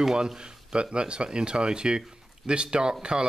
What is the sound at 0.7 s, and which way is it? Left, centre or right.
Speech, right.